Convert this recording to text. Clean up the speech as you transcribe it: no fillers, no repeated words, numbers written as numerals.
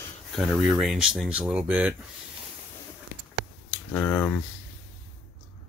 Kind of rearrange things a little bit.